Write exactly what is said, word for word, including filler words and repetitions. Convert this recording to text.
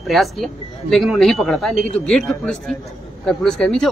प्रयास किया, लेकिन वो नहीं पकड़ पाए। लेकिन जो गेट पे पुलिस थी, पुलिसकर्मी थे।